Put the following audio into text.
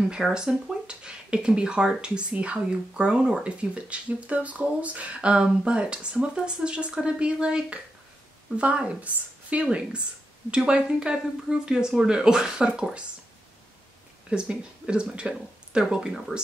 Comparison point. It can be hard to see how you've grown or if you've achieved those goals, but some of this is just gonna be like vibes, feelings. Do I think I've improved? Yes or no? But of course, it is me, it is my channel. There will be numbers.